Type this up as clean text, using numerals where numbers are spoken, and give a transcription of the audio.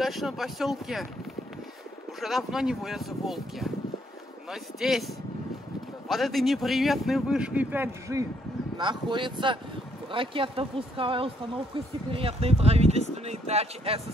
Дачном поселке уже давно не водятся волки. Но здесь, под этой неприметной вышкой 5G, находится ракетно-пусковая установка секретной правительственной дачи.